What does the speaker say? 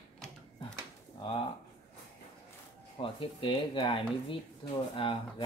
Đó, họ thiết kế gài mới vít thôi,